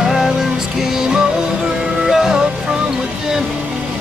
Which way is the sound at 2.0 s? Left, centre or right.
Centre.